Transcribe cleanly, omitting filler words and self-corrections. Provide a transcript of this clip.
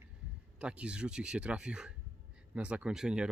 Taki zrzucik się trafił na zakończenie.